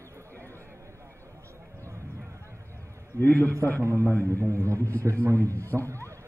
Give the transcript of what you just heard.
Il y a eu de l'obstacle en Allemagne, mais bon, aujourd'hui c'est quasiment inexistant.